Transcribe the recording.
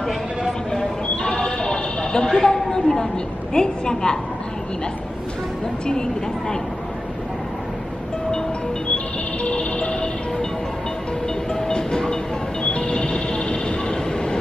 でお下がりください。6番乗り場に電車が参ります。ご注意ください。